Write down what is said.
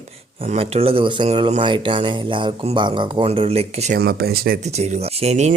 മറ്റുള്ള ദിവസങ്ങളുമായിട്ടാണ് എല്ലാവർക്കും ബാങ്ക് അക്കൗണ്ടുകളിലേക്ക് ക്ഷേമ പെൻഷൻ എത്തിച്ചേരുക. ശനി.